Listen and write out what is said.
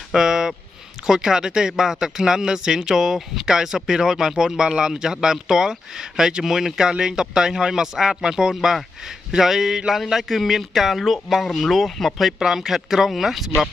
អឺខូចខាតទេបាទទឹកថ្នាំនៅស្រៀនចូល90%បងប្អូនបាទឡានម្ចាស់ដើមផ្ទាល់ហើយជាមួយនឹងការលេងតបតែងឲ្យមកស្អាតបងប្អូនបាទហើយឡាននេះដែរគឺមានការលក់បង់រំលោះ25ខេត្តក្រុងណាសម្រាប់។